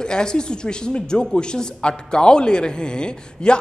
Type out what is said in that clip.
ऐसी सिचुएशंस में जो क्वेश्चंस अटकाव ले रहे हैं या